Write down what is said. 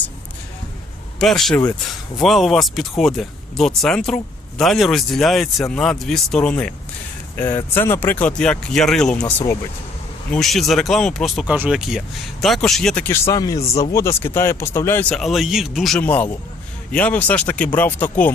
Перший вид. Вал у вас підходить до центру, далі розділяється на дві сторони. Це, наприклад, як Ярило в нас робить. Ну, щит за рекламу, просто кажу, як є. Також є такі ж самі з завода, з Китаю поставляються, але їх дуже мало. Я би все ж таки брав в такому.